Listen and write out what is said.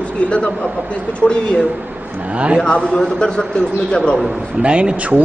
उसकी इल्लत अपने इस पे छोड़ी हुई है। नहीं। ये आप जो है तो कर सकते हैं, उसमें क्या प्रॉब्लम है? नहीं, छूट।